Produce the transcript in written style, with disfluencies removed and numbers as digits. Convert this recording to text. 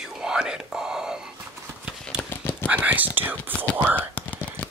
You wanted a nice dupe for.